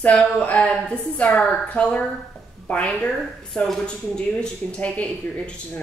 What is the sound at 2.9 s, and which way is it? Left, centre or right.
Speech, left.